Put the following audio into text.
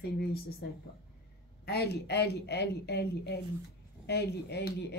علی علی علی علی علی علی علی.